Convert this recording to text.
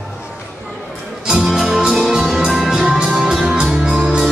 (no speech)